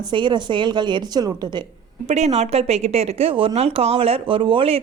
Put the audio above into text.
செய்கிற செயல்கள் எரிச்சல் ஊட்டுது. இப்படியே நாட்கள் போய்கிட்டே இருக்குது. ஒரு நாள் காவலர் ஒரு ஓலையை